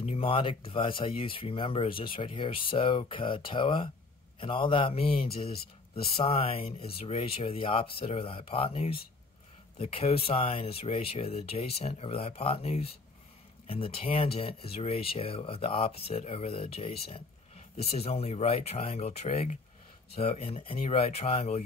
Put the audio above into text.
The mnemonic device I use to remember is this right here, SOHCAHTOA. And all that means is the sine is the ratio of the opposite over the hypotenuse. The cosine is the ratio of the adjacent over the hypotenuse. And the tangent is the ratio of the opposite over the adjacent. This is only right triangle trig. So in any right triangle,